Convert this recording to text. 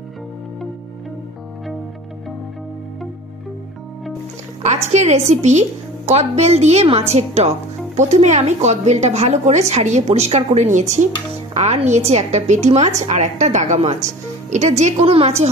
আজকের রেসিপি কদবেল দিয়ে মাছের টক। প্রথমে আমি কদবেলটা ভালো করে ছাড়িয়ে পরিষ্কার করে নিয়েছি, আর নিয়েছি একটা পেটি মাছ আর একটা দাগা মাছ। এটা যে কোনো মাছে।